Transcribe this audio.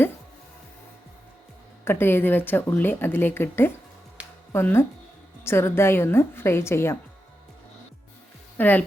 Cut ചെയ്ത് വെച്ച ഉള്ളി അതിലേക്കിട്ട് ഒന്ന് ചെറുതായി ഒന്ന് ഫ്രൈ ചെയ്യാം. ഒരല്പം.